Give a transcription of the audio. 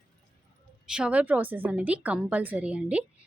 Shower process అనేది compulsory అండి.